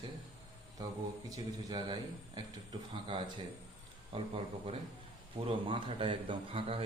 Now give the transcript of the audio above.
তবু কিছু কিছু জায়গায় একটু একটু ফাঁকা আছে, অল্প অল্প করে। পুরো মাথাটা একদম ফাঁকা হয়ে।